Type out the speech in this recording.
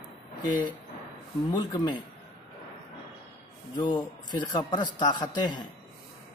कि मुल्क में जो फ़िरका परस्त ताकतें हैं।